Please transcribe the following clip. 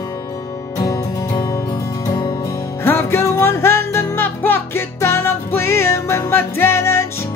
I've got one hand in my pocket and I'm playing with my 10-inch.